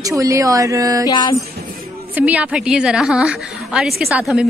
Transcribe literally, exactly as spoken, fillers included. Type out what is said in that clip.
छोले और प्याज। सिमी आप हटिए ज़रा। हाँ, और इसके साथ हमें।